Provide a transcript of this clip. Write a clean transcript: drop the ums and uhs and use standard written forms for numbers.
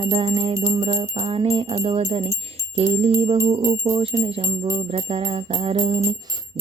दाने धूम्रपाने अधवदने केली बहु उपोषणे शंभू भ्रतारा कारणे.